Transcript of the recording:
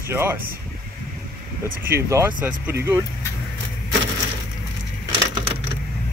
Your ice. That's cubed ice, that's pretty good.